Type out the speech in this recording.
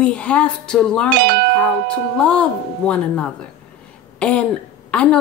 We have to learn how to love one another. And I know